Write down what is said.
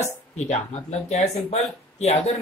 theta. मतलब क्या है सिंपल कि अगर।